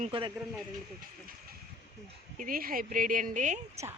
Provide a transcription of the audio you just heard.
ఇంకో దగ్గర ఉన్నాయి రెండు చూపిస్తాను. ఇది హైబ్రిడ్ అండి.